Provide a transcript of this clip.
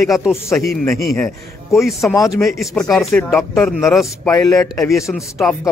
तो सही नहीं है। कोई समाज में इस प्रकार से doctor, nurse, pilot, aviation staff का।